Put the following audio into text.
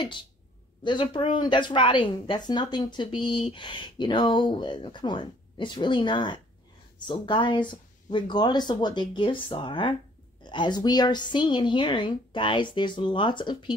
There's a prune that's rotting. That's nothing to be, you know, come on. It's really not. So guys, regardless of what their gifts are, as we are seeing and hearing, guys, there's lots of people.